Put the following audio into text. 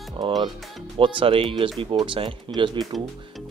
और बहुत सारे USB ports हैं, USB 2।